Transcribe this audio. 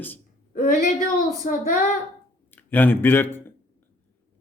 Öyle de olsa da Yani 1'e.